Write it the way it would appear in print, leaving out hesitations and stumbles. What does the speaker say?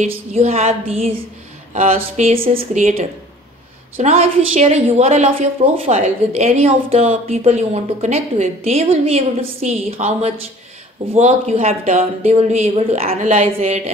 You have these spaces created. So now if you share a URL of your profile with any of the people you want to connect with, they will be able to see how much work you have done. They will be able to analyze it.